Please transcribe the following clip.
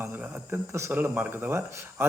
ಅಂದ್ರೆ ಅತ್ಯಂತ ಸರಳ ಮಾರ್ಗದವ.